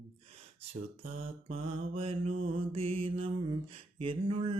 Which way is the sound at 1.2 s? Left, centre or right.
Right.